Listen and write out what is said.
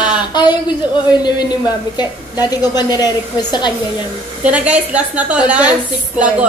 Ay, yung gusto ko inumin ni Mami. Kaya dati ko pa nire-request sa kanya yan. Ito na guys, last na to. Last lagot.